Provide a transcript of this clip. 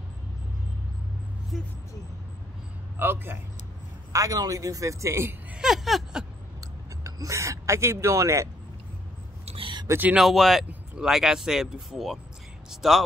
15. Okay. I can only do 15. I keep doing that. But you know what? Like I said before, start.